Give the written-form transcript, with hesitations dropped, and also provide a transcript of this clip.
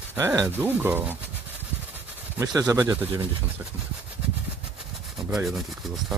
Długo. Myślę, że będzie te 90 sekund. Dobra, jeden tylko został.